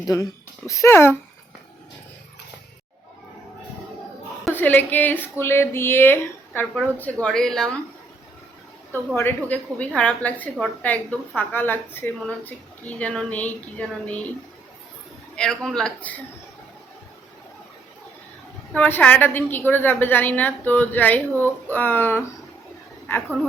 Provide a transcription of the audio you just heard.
বুঝছো? ছেলেকে স্কুলে দিয়ে তারপরে হচ্ছে ঘরে এলাম। তো ঘরে ঢুকে খুবই খারাপ লাগছে, ঘরটা একদম ফাঁকা লাগছে, মনে হচ্ছে কি যেন নেই, কি যেন নেই, এরকম লাগছে। আমার সারাটা দিন কি করে যাবে জানি না। তো যাই হোক, এখন।